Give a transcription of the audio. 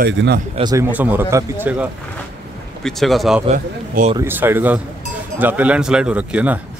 आई थी ना, ऐसा ही मौसम हो रखा है। पीछे का साफ है और इस साइड का जहाँ पे लैंडस्लाइड हो रखी है ना।